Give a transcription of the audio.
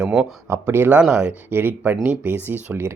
அப்படியெல்லாம் நான் எடிட் பண்ணி பேசி சொல்லியிருக்கேன்.